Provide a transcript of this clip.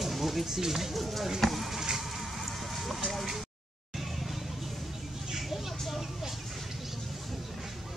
មកស៊ីហ៎។